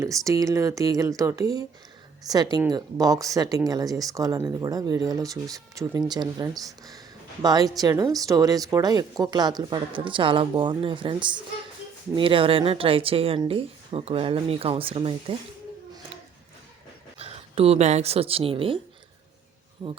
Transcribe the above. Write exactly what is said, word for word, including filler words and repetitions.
Steel తీగలతోటి setting, box setting ఎలా చేసుకోవాలనేది కూడా వీడియోలో చూసి చూపించాను ఫ్రెండ్స్. బాగా ఇచ్చాడు. స్టోరేజ్ కూడా ఎక్కువ క్లాత్లు పడుతుంది. చాలా బాగున్నాయి ఫ్రెండ్స్. మీరు ఎవరైనా ట్రై చేయండి ఒకవేళ మీకు అవసరమైతే. టూ బ్యాగ్స్ వచ్చినాయి.